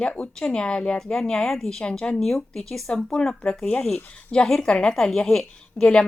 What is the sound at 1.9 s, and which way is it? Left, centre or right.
Speech, centre.